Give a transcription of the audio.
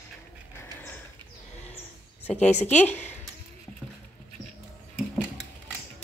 Você quer isso aqui?